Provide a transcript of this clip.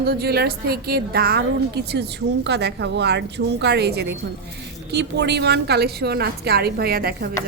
Jewellers থেকে দারুণ কিছু ঝুমকা দেখাবো। আর ঝুমকার এই যে দেখুন কি পরিমাণ কালেকশন আজকে আরিফ ভাইয়া দেখাবে।